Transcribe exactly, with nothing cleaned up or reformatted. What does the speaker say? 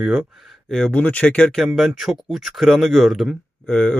E, bunu çekerken ben çok uç kıranı gördüm. E,